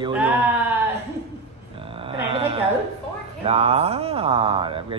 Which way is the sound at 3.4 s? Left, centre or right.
Centre.